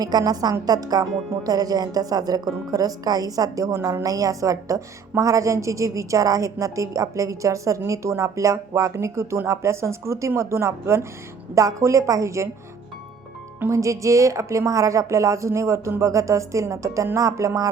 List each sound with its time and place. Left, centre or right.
0.0 s a woman's voice: right
4.0 s a woman's voice: right
13.7 s a woman's voice: right